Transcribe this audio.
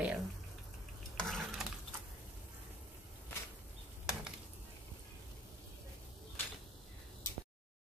Oil.